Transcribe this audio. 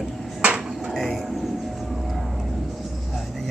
Ay.